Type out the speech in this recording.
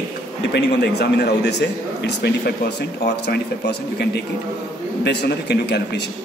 Depending on the examiner how they say, it is 25% or 75%, you can take it. Based on that you can do calculation.